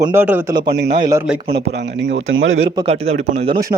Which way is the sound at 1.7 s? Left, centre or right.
Right.